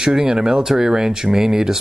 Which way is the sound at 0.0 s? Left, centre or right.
Centre.